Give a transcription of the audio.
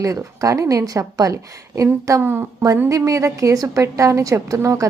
కానీ నేను చెప్పాలి. ఇంత మంది మీద కేసు పెట్టా అని చెప్తున్నావు కదా.